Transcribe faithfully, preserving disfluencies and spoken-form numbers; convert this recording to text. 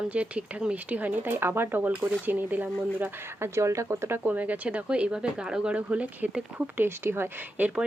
যে ঠিকঠাক মিষ্টি হয়নি, তাই আবার ডবল করে চিনি দিলাম বন্ধুরা। আর জলটা কতটা কমে গেছে দেখো, এভাবে গাঢ় গাঢ় হলে খেতে খুব টেস্টি হয়। এরপর।